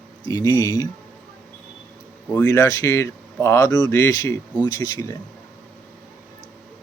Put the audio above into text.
তিনি কৈলাসের পাদদেশে পৌঁছেছিলেন।